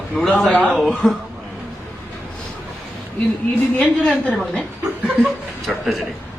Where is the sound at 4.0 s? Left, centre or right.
Centre.